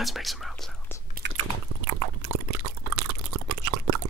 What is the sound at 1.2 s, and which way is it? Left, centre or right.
Biting, right.